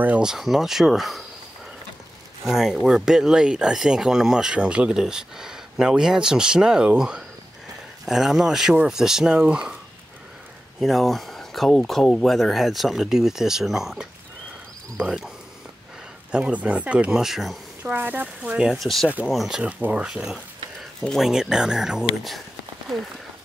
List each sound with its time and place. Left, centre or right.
0.2 s speech: centre
2.4 s speech: centre
10.8 s speech: centre
17.8 s speech: right
18.8 s speech: centre
19.6 s speech: centre
21.0 s speech: centre
21.3 s speech: centre